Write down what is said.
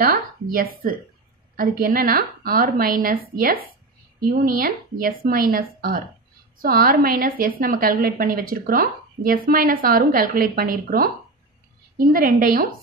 S அதுக்கு என்னன்னா R minus S union S minus R. So R minus S நம்ம calculate பண்ணி வச்சுருக்கிறோம், எஸ் மைனஸ் ஆரும் கால்குலேட் பண்ணியிருக்கிறோம். இந்த ரெண்டையும்.